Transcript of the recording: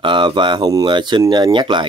Và Hùng xin nhắc lại.